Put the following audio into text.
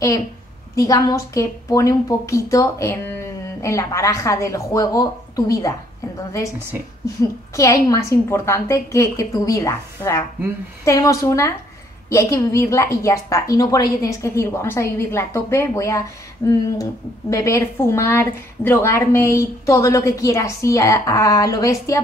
Digamos que pone un poquito en la baraja del juego tu vida. Entonces, ¿qué hay más importante que tu vida? O sea, tenemos una y hay que vivirla y ya está. Y no por ello tienes que decir: "Vamos a vivirla a tope, voy a beber, fumar, drogarme y todo lo que quiera así a lo bestia".